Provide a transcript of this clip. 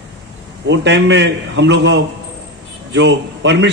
वो टाइम में हम लोग को जो परमिशन।